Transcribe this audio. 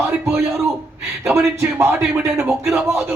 పారిపోయారు. గమనించే మాట ఏమిటంటే ఉగ్రవాదులు.